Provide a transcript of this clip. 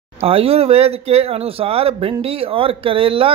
आयुर्वेद के अनुसार भिंडी और करेला।